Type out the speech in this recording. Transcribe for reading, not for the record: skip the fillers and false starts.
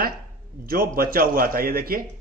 जो बचा हुआ था, ये देखिए।